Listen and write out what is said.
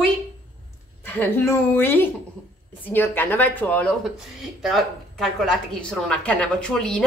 Lui, il signor Cannavacciuolo, però calcolate che io sono una cannavacciuolina.